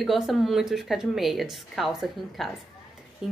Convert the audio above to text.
Ele gosta muito de ficar de meia, descalço aqui em casa.